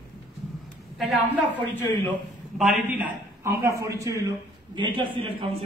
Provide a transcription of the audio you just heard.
তাহলে আমরা পরিচয় হইল বাড়িতে নাই, আমরা পরিচয় হইল গ্রেটার সিলেট কাউন্সিল।